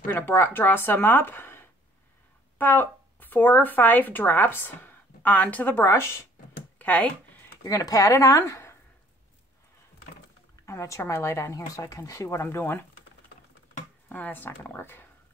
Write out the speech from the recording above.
We're going to draw some up, about 4 or 5 drops onto the brush. Okay, you're going to pat it on. I'm going to turn my light on here so I can see what I'm doing. Oh, that's not going to work.